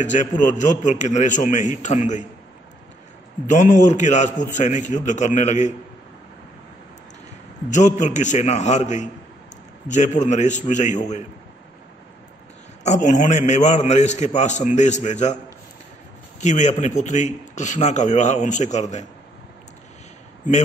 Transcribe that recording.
जयपुर और जोधपुर के नरेशों में ही ठन गई। दोनों ओर के राजपूत सैनिक युद्ध करने लगे। जोधपुर की सेना हार गई, जयपुर नरेश विजयी हो गए। अब उन्होंने मेवाड़ नरेश के पास संदेश भेजा कि वे अपनी पुत्री कृष्णा का विवाह उनसे कर दें।